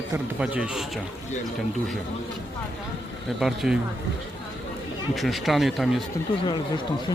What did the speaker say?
1,20 m, ten duży. Najbardziej uczęszczany tam jest ten duży, ale zresztą wszędzie.